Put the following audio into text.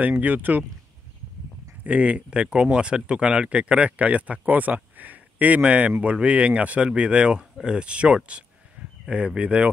En YouTube y de cómo hacer tu canal que crezca y estas cosas. Y me envolví en hacer videos shorts, videos.